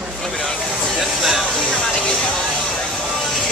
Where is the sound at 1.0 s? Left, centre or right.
Centre.